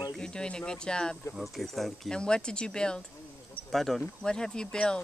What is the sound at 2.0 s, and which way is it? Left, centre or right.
Speech, centre.